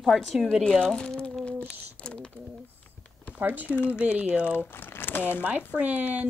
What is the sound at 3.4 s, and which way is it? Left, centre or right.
Speech, right.